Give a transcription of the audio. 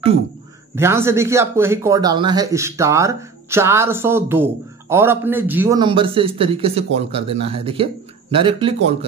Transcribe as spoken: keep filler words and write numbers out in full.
To. ध्यान से देखिए, आपको यही कोड डालना है स्टार चार सौ दो और अपने जियो नंबर से इस तरीके से कॉल कर देना है। देखिए डायरेक्टली कॉल कर।